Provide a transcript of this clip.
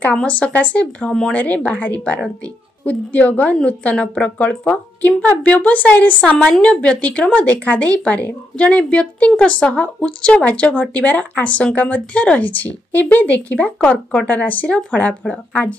କାମ ସକାଶେ ଭ୍ରମଣରେ ବାହାରି ପାରନ୍ତି। ଉଦ୍ୟୋଗ, ନୂତନ ପ୍ରକଳ୍ପ କିମ୍ବା ବ୍ୟବସାୟରେ ସାମାନ୍ୟ ବ୍ୟତିକ୍ରମ ଦେଖାଦେଇପାରେ। ଜଣେ ବ୍ୟକ୍ତିଙ୍କ ସହ ଉଚ୍ଚବାଚ ଘଟିବାର ଆଶଙ୍କା ମଧ୍ୟ ରହିଛି। ଏବେ ଦେଖିବା କର୍କଟ ରାଶିର ଫଳାଫଳ। ଆଜି।